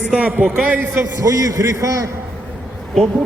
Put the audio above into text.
Христа, покаєшся в своїх гріхах, то